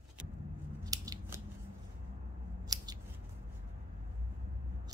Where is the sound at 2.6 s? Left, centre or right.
Centre.